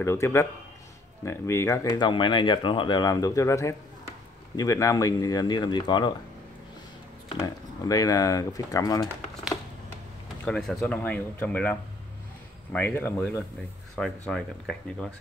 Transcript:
Đấu tiếp đất. Đấy, vì các cái dòng máy này Nhật nó họ đều làm đấu tiếp đất hết. Như Việt Nam mình thì gần như làm gì có đâu ạ. Đấy, còn đây là cái phích cắm nó này. Con này sản xuất năm 2015. Máy rất là mới luôn. Đây, xoay xoay cận cảnh như các bác.